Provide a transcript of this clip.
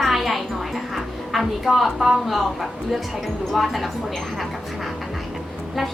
ตาใหญ่หน่อยนะคะ อันนี้ก็ต้องลองแบบเลือกใช้กันดูว่าแต่ละคนเนี่ยถนัดกับขนาดอันไหนนะและ